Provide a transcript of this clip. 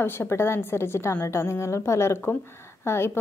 ആവശ്യപ്പെട്ടതനുസരിച്ചിട്ടാണ് കേട്ടോ. നിങ്ങൾ പലർക്കും ഇപ്പോൾ.